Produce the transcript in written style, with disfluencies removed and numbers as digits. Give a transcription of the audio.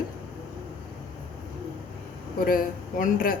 ஒரு 1.5.